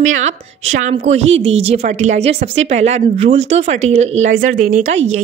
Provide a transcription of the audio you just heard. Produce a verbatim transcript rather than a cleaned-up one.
में आप शाम को ही दीजिए फर्टिलाइज़र। सबसे पहला रूल तो फर्टिलाइज़र देने का यही।